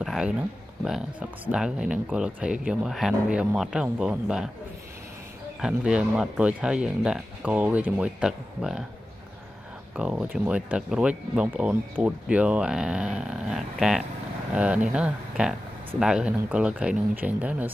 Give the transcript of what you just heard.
ដៅហ្នឹង បាទ ស្លឹកស្ដៅហើយនឹងគល់គ្រៃ យកមកហាន់វាម៉ត់បងប្អូន បាទ ហាន់វាម៉ត់រួចហើយ យើងដាក់កូរវាជាមួយទឹក បាទ កូរជាមួយទឹករួច បងប្អូនពូតយកអាកាកនេះណា កាកស្ដៅហើយនឹងគល់គ្រៃនឹងចេញទៅនៅ។